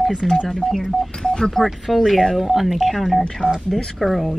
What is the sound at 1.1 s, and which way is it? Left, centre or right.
Speech, centre.